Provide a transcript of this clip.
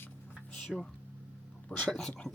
Все. Побажайте мені.